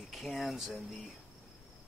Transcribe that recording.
Cans and the